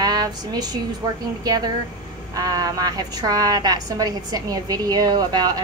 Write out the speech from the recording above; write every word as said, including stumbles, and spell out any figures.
Have some issues working together. Um, I have tried, uh, somebody had sent me a video about